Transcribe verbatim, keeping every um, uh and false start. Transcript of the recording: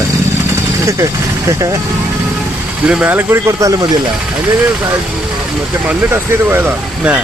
ഇതിന് മേലെ കൂടി കൊടുത്താലും മതിയല്ല. അതിന് മറ്റേ മണ്ണ് ടെസ്റ്റ് ചെയ്ത് പോയതാ.